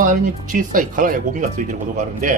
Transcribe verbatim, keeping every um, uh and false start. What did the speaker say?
周りに小さい殻やゴミがついてることがあるんで、